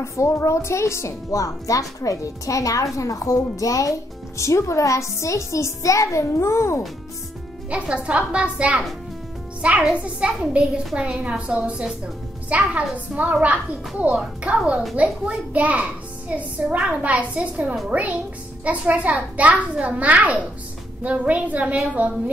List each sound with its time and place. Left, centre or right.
0.0 s speech: left
7.7 s a child's voice: centre